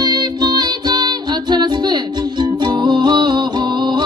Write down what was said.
My day. A teraz wy.